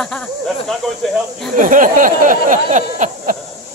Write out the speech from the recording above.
That's not going to help you.